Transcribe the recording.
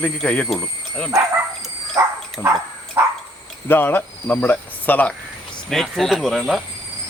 എനിക്ക് കയ്യെ കൊള്ളും. അതുണ്ട്. കണ്ടോ? ഇതാണ് നമ്മുടെ സലാക്ക് സ്നേക്ക് ഫ്രൂട്ട് എന്ന് പറയുന്ന.